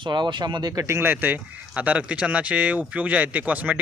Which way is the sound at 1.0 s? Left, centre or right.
Right.